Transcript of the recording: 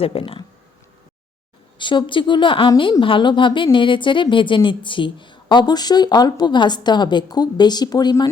যাবে না। সবজিগুলো আমি ভালোভাবে নেড়েচেড়ে ভেজে নিচ্ছি। অবশ্যই অল্প ভাজতে হবে, খুব বেশি পরিমাণে।